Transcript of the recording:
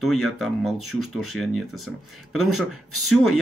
я там молчу, что ж я не это самое. Потому что все,